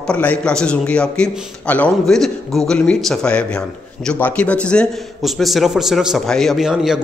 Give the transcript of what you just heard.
Live classes होंगी आपकी along with Google meet सफाई अभियान। जो बाकी बैचेज हैं उसमें सिर्फ और सिर्फ सफाई अभियान या।